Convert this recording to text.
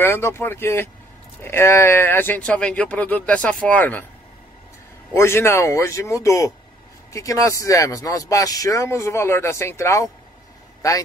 Porque a gente só vendia o produto dessa forma. Hoje não, hoje mudou. O que que nós fizemos? Nós baixamos o valor da central, tá?